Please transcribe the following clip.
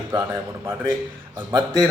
ಪ್ರಾಣಾಯಾಮವನ್ನು ಮಾಡಿರಿ. ಅದು ಮತ್ತೆ.